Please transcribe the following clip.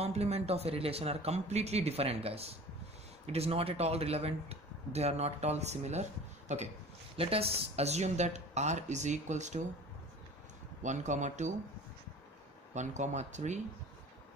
Complement of a relation are completely different, guys. It is not at all relevant. They are not at all similar. Okay, let us assume that R is equals to 1 comma 2, 1 comma 3,